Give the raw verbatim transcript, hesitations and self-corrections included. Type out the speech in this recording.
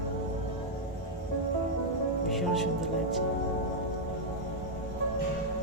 ভীষণ সুন্দর লাগছে।